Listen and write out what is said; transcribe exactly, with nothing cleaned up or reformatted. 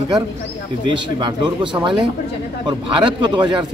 कर इस देश की बागडोर को संभालें और भारत को दो हज़ार।